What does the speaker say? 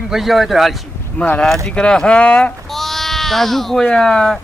ભજીયા હોય તો હાલશે. મારા દીકરા, હા, કાજુ કોયા.